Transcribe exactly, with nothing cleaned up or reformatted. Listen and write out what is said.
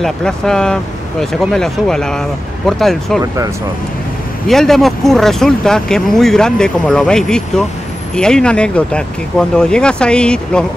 La plaza donde se come la uva, la Puerta del Sol. Puerta del Sol. Y el de Moscú resulta que es muy grande, como lo habéis visto, y hay una anécdota, que cuando llegas ahí, los,